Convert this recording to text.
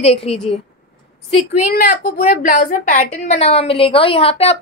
देख लीजिए, सिक्वीन में आपको पूरे ब्लाउज में पैटर्न बना हुआ मिलेगा और यहाँ पे।